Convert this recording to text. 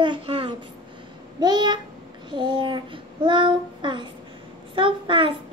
Hats. Their hair grow fast, so fast.